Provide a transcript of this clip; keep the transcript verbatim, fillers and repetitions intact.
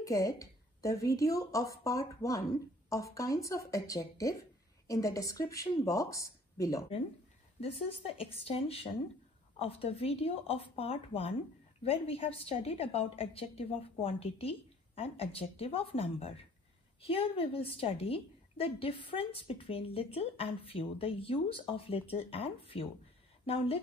Get the video of part one of kinds of adjective in the description box below. This is the extension of the video of part one where we have studied about adjective of quantity and adjective of number. Here we will study the difference between little and few, the use of little and few. Now, little